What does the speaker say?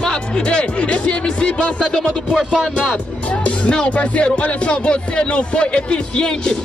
Mato. Ei, esse MC basta dama do orfanato. Não, parceiro, olha só, você não foi eficiente.